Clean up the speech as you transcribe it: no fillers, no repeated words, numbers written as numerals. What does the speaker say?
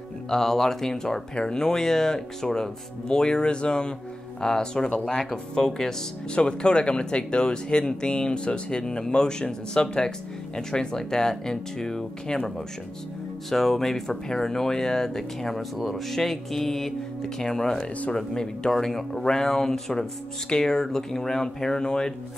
A lot of themes are paranoia, sort of voyeurism, sort of a lack of focus. So with Codec, I'm going to take those hidden themes, those hidden emotions and subtext, and translate that into camera motions. So maybe for paranoia, the camera's a little shaky, the camera is sort of maybe darting around, sort of scared, looking around, paranoid.